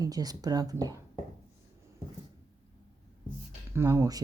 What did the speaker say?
Idzie sprawnie. Mało się.